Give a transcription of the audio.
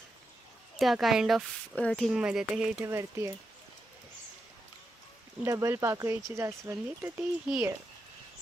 त्या kind of थिंगमध्ये. तर हे इथे वरती आहे डबल पाकळीची जास्वंदी, तर ती ही आहे.